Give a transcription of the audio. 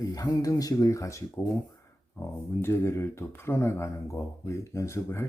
이 항등식을 가지고 문제들을 또 풀어나가는 거 우리 연습을 할.